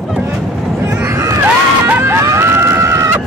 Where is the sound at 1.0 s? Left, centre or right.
Right.